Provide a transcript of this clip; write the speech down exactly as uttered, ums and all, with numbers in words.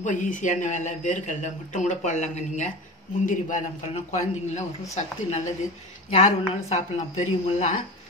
ரொம்ப ஈஸியான வேலை. வேர்க்கடலை மட்டும் கூட போடலாங்க நீங்கள். முந்திரி பாதாம் பண்ணலாம். குழந்தைங்களாம் ஒரு சத்து நல்லது. யார் வேணாலும் சாப்பிட்லாம், பெரியவங்களாம்.